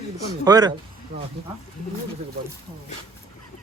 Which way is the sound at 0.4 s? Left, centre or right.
Centre.